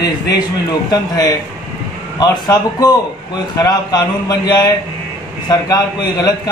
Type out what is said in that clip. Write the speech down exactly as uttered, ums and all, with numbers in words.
इस देश में लोकतंत्र है और सबको कोई ख़राब कानून बन जाए, सरकार कोई गलत।